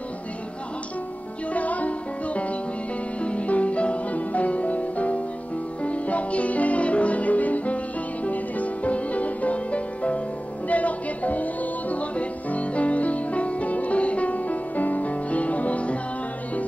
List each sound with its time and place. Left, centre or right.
1.5 s music: left